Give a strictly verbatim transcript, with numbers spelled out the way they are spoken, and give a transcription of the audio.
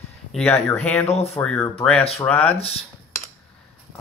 You got your handle for your brass rods.